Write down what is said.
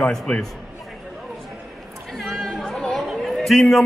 Guys, please. Team number.